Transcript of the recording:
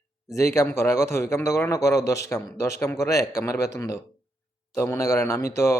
যেই কাম করার কথা ওই কাম তো করো না, করো 10 কাম, 10 কাম করে এক কামের বেতন দাও। তো মনে করেন আমি তো।